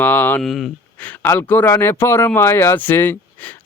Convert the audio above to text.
মান। আল কোরআনে ফরমায় আছে।